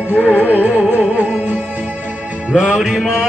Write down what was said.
Lágrimas.